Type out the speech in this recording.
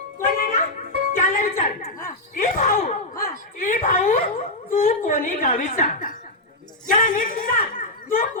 कोण आहे ना, त्याला विचार. ए भाऊ, ए भाऊ, तू कोणी गावीचा? याला नीट विचार तू.